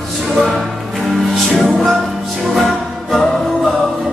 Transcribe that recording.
Shoo-ah, shoo-ah, shoo-ah, oh, oh.